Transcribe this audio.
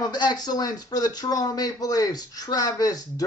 Of Excellence for the Toronto Maple Leafs, Travis.